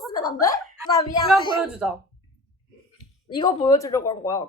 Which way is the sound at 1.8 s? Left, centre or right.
Centre.